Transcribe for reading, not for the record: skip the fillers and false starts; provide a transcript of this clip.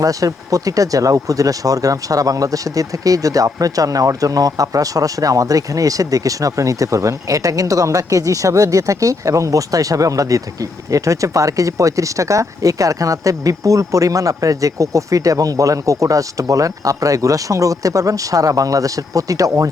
বাংলাদেশের প্রতিটা জেলা, উপজেলা, শহর, গ্রাম সারা বাংলাদেশে দিয়ে থাকি। যদি আপনি চান নেওয়ার জন্য আপনারা সরাসরি আমাদের এখানে এসে দেখে শুনে আপনি নিতে পারবেন। এটা কিন্তু আমরা কেজি হিসাবেও দিয়ে থাকি এবং বস্তা হিসাবে আমরা দিয়ে থাকি। এটা হচ্ছে পার কেজি 35 টাকা। এই কারখানাতে বিপুল পরিমাণ আপনার যে কোকোফিট এবং বলেন কোকোডাস্ট বলেন, আপনারা এগুলো সংগ্রহ করতে পারবেন সারা বাংলাদেশের প্রতিটা।